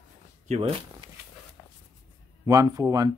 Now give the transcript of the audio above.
के भयो? 1 4 1।